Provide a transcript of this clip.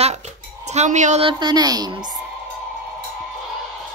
Tell me all of their names.